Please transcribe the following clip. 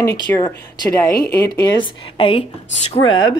Manicure today. It is a scrub.